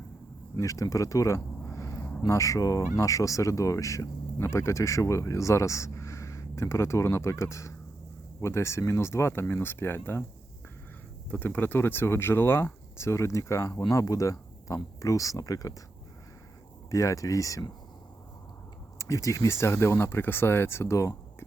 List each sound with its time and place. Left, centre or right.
0.5 s speech: left
2.0 s a sound: centre
2.2 s speech: left
11.3 s speech: left
13.7 s speech: left
16.9 s speech: left
18.9 s speech: left